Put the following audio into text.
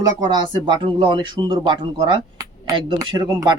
করা আছে, বাটনগুলো অনেক সুন্দর বাটন করা, একদম সেরকম বাটন।